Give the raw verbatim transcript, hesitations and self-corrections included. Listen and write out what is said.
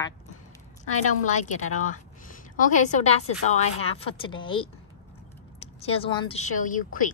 I don't like it at all. Okay, so that is all I have for today. Just want to show you quick.